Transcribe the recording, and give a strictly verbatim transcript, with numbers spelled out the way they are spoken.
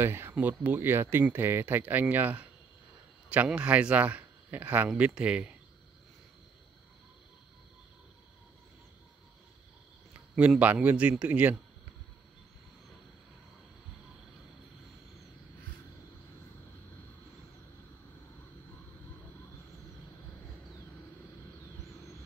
Một bụi tinh thể thạch anh trắng hai da, hàng biến thể, nguyên bản nguyên zin tự nhiên.